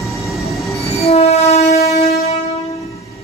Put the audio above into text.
(no speech)